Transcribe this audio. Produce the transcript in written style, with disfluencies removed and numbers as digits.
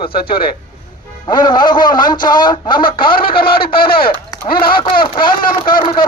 ಸಚಿವರೇ. ನೀನು ಮಲಗುವ ಮಂಚ ನಮ್ಮ ಕಾರ್ಮಿಕ ಮಾಡಿದ್ದಾನೆ. ನೀನು ಹಾಕುವ ಫ್ಯಾನ್ ನಮ್ಮ ಕಾರ್ಮಿಕ.